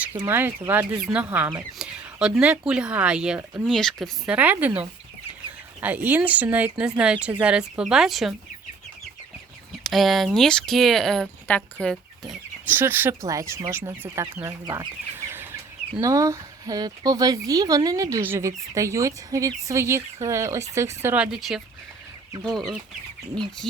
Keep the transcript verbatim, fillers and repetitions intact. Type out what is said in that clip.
Мають вади з ногами. Одне кульгає ніжки всередину, а інше, навіть не знаю, чи зараз побачу, ніжки так ширше плеч, можна це так назвати. Но по вазі вони не дуже відстають від своїх ось цих сородичів, бо